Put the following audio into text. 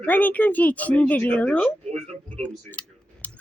Ben ilk önce içini deliyorum. O yüzden burada olması gerekiyor.